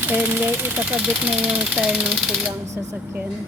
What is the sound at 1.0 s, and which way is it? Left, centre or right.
Speech, centre.